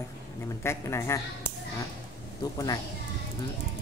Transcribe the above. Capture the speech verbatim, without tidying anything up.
Này mình cắt cái này ha. Đó, tuốt bên này. Ừ.